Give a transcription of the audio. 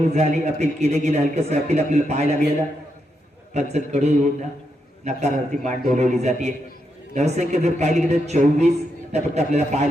झाली, अपील केले गेलं, हलकंसं अपील आपल्याला पाहायला मिळालं. पंचांकडून नकारार्थी मान डोलवली जाते. धावसंख्या जर पाहिली तर 24 आतापर्यंत आपल्याला पाहायला.